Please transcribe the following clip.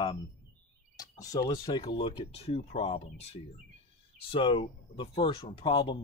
So let's take a look at two problems here. So the first one, problem